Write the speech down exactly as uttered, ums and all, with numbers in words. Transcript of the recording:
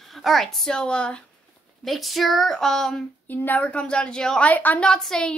All right, so, uh, make sure, um, he never comes out of jail. I, I'm not saying